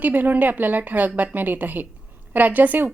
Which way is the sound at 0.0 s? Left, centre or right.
Right.